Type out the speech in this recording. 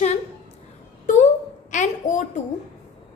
2NO2.